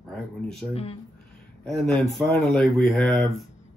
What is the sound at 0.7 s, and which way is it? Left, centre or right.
Speech, centre.